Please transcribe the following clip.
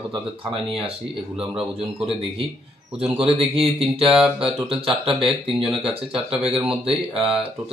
তাদের থানায় নিয়ে আসি, এগুলো আমরা ওজন করে দেখি। ওজন করে দেখি তিনটা, টোটাল চারটা ব্যাগ তিনজনের কাছে, চারটা ব্যাগের মধ্যেই টোটাল।